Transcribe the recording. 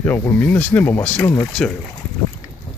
いや、これみんな死ねば真っ白になっちゃうよ。